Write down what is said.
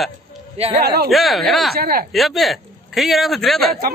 ಏ ಏನ ಏ ಕೈಗೆ ಏನಾಗ್ತೈತ್ರಿ ಅದ?